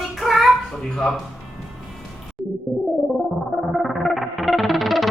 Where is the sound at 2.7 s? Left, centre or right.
Centre.